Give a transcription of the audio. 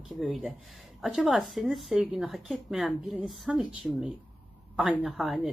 Ki böyle. Acaba senin sevgini hak etmeyen bir insan için mi aynı hane?